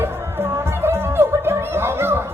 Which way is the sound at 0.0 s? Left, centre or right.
Right.